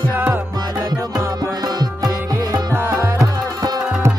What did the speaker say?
مالد ما بنا۔